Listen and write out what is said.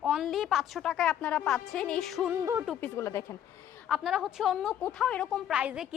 Only 500 টাকায় আপনারা পাচ্ছেন এই সুন্দর টু পিসগুলো। দেখেন, আপনারা হচ্ছে অন্য কোথাও এরকম প্রাইসে।